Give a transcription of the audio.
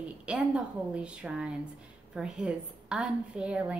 In the holy shrines for his unfailing.